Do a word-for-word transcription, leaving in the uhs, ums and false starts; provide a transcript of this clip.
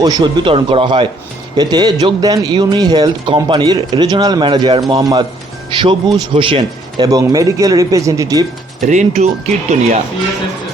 ওষুধ বিতরণ করা হয়। এতে যোগ দেন ইউনি হেলথ কোম্পানির রিজনাল ম্যানেজার মোহাম্মদ সবুজ হোসেন এবং medical representative Rintu Kirtania. CSS.